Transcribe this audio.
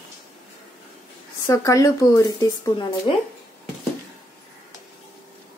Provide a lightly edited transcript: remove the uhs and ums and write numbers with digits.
So கல்லுப்பு 1 teaspoon அளவு.